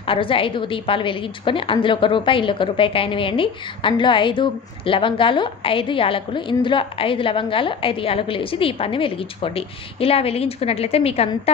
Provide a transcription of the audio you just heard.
ఆ రోజు 5 దీపాలు వెలిగించుకొని అందులో ఒక రూపాయి, ఇందులో ఒక రూపాయి కాయని వేయండి. అందులో 5 లవంగాలు, 5 యాలకులు, ఇందులో 5 లవంగాలు, 5 యాలకులు వేసి దీపాన్ని వెలిగించుకోండి. ఇలా వెలిగించుకున్నట్లయితే మీకు అంతా.